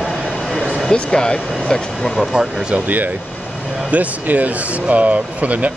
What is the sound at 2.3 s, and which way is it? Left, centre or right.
Speech, right.